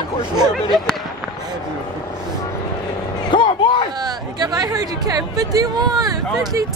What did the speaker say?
Come on, boy! If I heard you, K, 51, 52.